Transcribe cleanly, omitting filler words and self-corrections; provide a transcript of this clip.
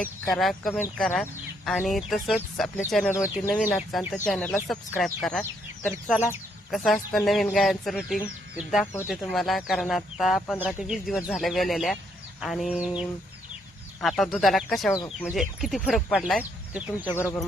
Like करा, comment करा आणि तसंच आपल्या चॅनलवरती नवीन असाल तर चॅनलला सबस्क्राईब करा. तर चला, कसं असतं नवीन गायांचं रुटीन ते दाखवते तुम्हाला, कारण आता 15 ते 20 दिवस झाले वेलेल्या आणि आता दुधाला कशा म्हणजे किती फरक पडलाय ते तुमच्याबरोबर.